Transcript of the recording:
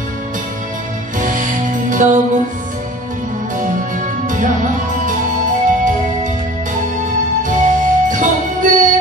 너무 사랑한다. 동글.